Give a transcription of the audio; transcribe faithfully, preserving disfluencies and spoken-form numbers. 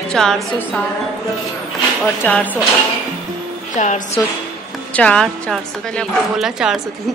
चार सौ सात और चार सौ आठ, चार सौ चार, चार सौ, मैंने आपको बोला चार सौ तीन।